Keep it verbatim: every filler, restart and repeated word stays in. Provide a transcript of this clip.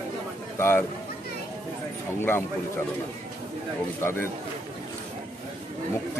তার সংগ্রাম পরিচালনা এবং তাদের মুক্তি।